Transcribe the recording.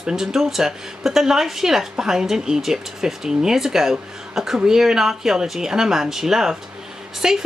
Husband and daughter, but the life she left behind in Egypt 15 years ago, a career in archaeology and a man she loved. Safe.